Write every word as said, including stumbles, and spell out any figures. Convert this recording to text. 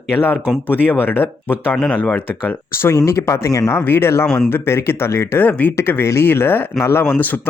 எல்லாருக்கும் புதிய வருட புத்தாண்டு நல்வாழ்த்துக்கள். ஸோ இன்றைக்கி பார்த்தீங்கன்னா வீடெல்லாம் வந்து பெருக்கி தள்ளிட்டு வீட்டுக்கு வெளியில் நல்லா வந்து சுத்தம்.